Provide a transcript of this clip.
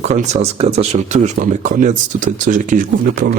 Końca, zgadza się, tu już mamy koniec, tutaj coś, jakiś główny problem.